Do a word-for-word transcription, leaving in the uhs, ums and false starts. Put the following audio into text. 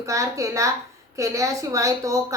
स्वीकार केला केल्याशिवाय तो.